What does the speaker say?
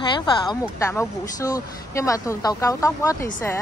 Hán và ở một trạm ở Vũ Xương. Nhưng mà thường tàu cao tốc á thì sẽ